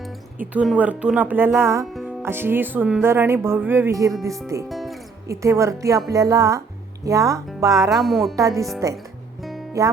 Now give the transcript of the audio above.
इथून वरतून आपल्याला अशी ही सुंदर आणि भव्य विहीर दिसते. इथे वरती आपल्याला या 12 मोटा दिसत आहेत. या.